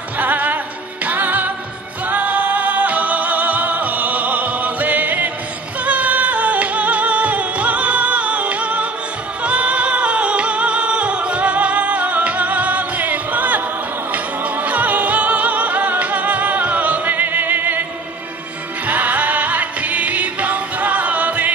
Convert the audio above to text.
I'm falling, falling, falling. I keep on falling.